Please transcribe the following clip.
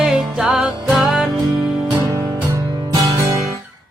จากกัน